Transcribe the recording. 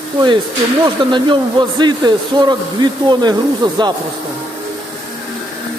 Тобто можна на ньому возити 42 тонни грузу запросто.